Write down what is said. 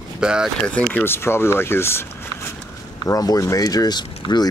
Back, I think it was probably like his rhomboid major is really